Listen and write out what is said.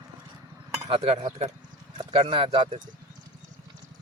हात काढ, हात काढ, हात काढ ना, जाते ते.